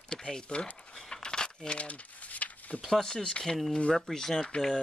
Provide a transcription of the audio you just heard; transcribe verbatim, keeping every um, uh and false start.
the paper, and the pluses can represent the